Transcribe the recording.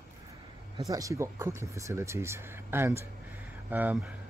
Has actually got cooking facilities and